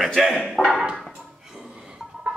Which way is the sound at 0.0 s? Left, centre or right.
Centre.